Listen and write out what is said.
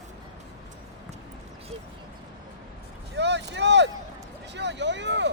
시현, 시현! 시현 여유!